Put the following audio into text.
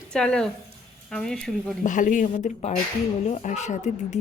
চলো আমিও শুরু করি। ভালোই আমাদের পার্টি হলো, আর সাথে দিদি।